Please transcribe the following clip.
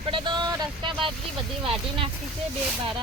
આપણે તો રસ્તા બાજરી બધી વાઢી નાખી છે બે બારા.